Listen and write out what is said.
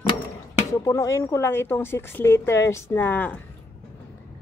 So punuin ko lang itong 6 liters na.